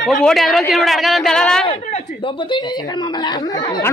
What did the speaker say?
ఓ boat ఎదురు తినబడి అడగాలని తెలాలా?